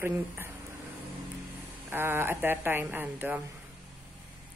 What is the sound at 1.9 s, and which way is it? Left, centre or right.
A woman's voice, right.